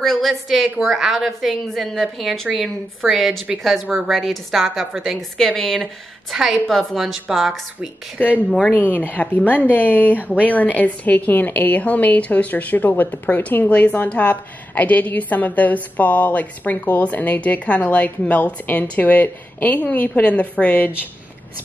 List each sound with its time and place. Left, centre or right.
0.0 s a woman's voice: centre
8.7 s a woman's voice: left